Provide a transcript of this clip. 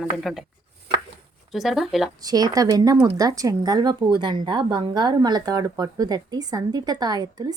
తింటుంటే. చూసారుగా ఇలా. చేత వెన్నముద్ద చెంగల్వ పూదండ బంగారు మలతాడు పట్టుదట్టి సందిట తాయెత్తులు.